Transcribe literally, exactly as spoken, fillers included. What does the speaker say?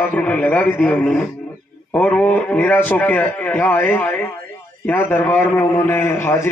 लाख रुपए लगा भी दिए उन्होंने, और वो निराश होकर यहाँ आए। यहाँ दरबार में उन्होंने हाजिरी।